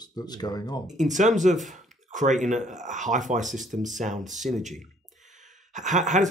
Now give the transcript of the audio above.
that's going on. In terms of creating a hi-fi system sound synergy, how does